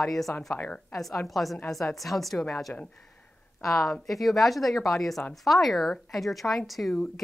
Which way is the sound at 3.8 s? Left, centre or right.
Centre.